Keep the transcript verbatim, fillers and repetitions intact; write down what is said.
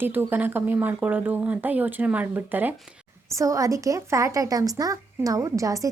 ತೂಕನ ಕಮ್ಮಿ ಮಾಡ್ಕೊಳ್ಳೋದು ಅಂತ ಯೋಚನೆ ಮಾಡಿಬಿಡ್ತಾರೆ. ಸೊ ಅದಕ್ಕೆ ಫ್ಯಾಟ್ ಐಟಮ್ಸ್ನ ನಾವು ಜಾಸ್ತಿ.